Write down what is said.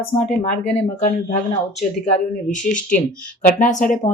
માટે માર્ગ અને મકાન વિભાગના ઉચ્ચ અધિકારીઓની વિશેષ ટીમ ઘટના સ્થળે.